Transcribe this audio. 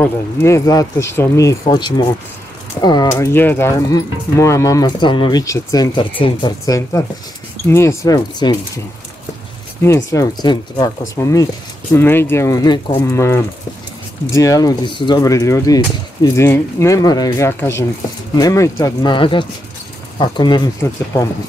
Ne zato što mi hoćemo, je da moja mama stalno viče centar, centar, centar. Nije sve u centru. Nije sve u centru. Ako smo mi negdje u nekom dijelu gdje su dobri ljudi i gdje ne moraju, ja kažem, nemojte odmagat ako ne mislite pomoći.